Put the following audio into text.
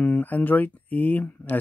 Android y